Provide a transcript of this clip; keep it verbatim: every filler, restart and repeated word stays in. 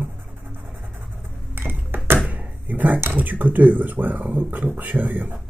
In fact, what you could do as well, look, look, show you.